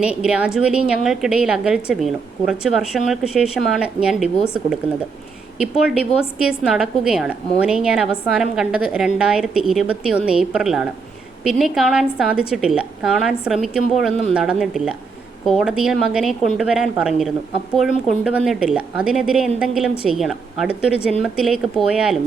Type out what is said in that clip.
Gradually ഞങ്ങൾക്കിടയിൽ അകൽച്ച വീണു. കുറച്ചു വർഷങ്ങൾക്ക് ശേഷമാണ് ഞാൻ ഡിവോഴ്സ് കൊടുക്കുന്നത്. ഇപ്പോൾ ഡിവോഴ്സ് കേസ് നടക്കുകയാണ്. മോനെ ഞാൻ അവസാനം കണ്ടത് 2021 ഏപ്രിലാണ്. പിന്നെ കാണാൻ സാധിച്ചിട്ടില്ല. കാണാൻ ശ്രമിക്കുമ്പോഴൊന്നും നടന്നിട്ടില്ല. കോടതിയിൽ മകനെ കൊണ്ടുവരാൻ പറഞ്ഞിരുന്നു. അപ്പോഴും കൊണ്ടുവന്നിട്ടില്ല. അതിനെതിരെ എന്തെങ്കിലും ചെയ്യണം. അടുത്തൊരു ജന്മത്തിലേക്ക് പോയാലും.